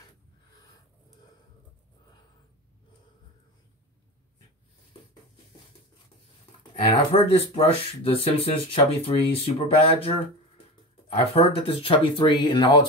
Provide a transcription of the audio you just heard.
And I've heard this brush, the Simpsons Chubby 3 Superbadger. I've heard that this Chubby 3 in all its